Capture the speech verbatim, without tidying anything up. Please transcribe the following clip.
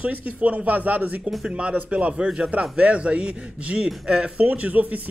Que foram vazadas e confirmadas pela Verge através aí de é, fontes oficiais.